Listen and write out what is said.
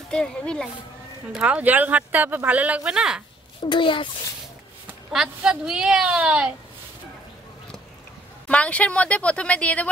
Heavy লাগে। ধাও, জল ঘাঁটতে হবে, ভালো লাগবে না? ধুয়ে আসি। হাতটা ধুয়ে আয়। মাংসের মধ্যে প্রথমে দিয়ে দেবো।